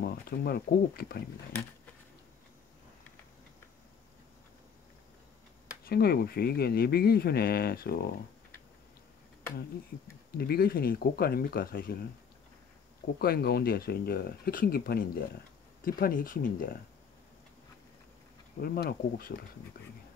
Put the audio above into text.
뭐 정말 고급 기판입니다. 예. 생각해 보십시오. 이게 내비게이션에서, 내비게이션이 고가 아닙니까? 사실 고가인 가운데에서 이제 핵심 기판인데, 기판이 핵심인데 얼마나 고급스럽습니까 이게.